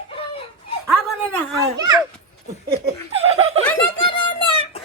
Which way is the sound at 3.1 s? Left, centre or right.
Centre.